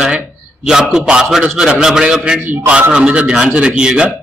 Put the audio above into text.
है। जो आपको पासवर्ड उसमें रखना पड़ेगा फ्रेंड्स, पासवर्ड हमेशा ध्यान से रखिएगा।